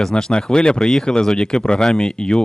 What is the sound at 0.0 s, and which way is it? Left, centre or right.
Speech, centre.